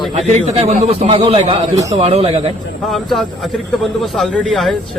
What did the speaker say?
अतिरिक्त काय बंदोबस्त मागवलाय का? अतिरिक्त वाढवलाय का काय? हा, आमचा अतिरिक्त बंदोबस्त ऑलरेडी आहे.